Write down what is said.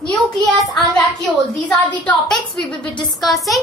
Nucleus and vacuole. These are the topics we will be discussing.